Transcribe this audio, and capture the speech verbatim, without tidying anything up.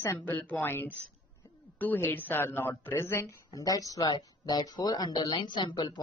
Sample points, two heads are not present, and that's why that four underlined sample points.